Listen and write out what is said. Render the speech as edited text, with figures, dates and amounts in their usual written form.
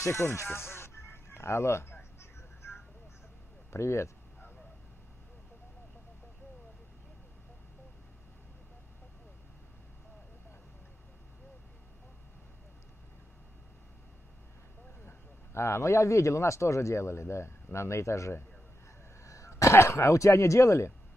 Секундочку. Алло. Привет. А, ну я видел, у нас тоже делали, да, на этаже. А у тебя не делали?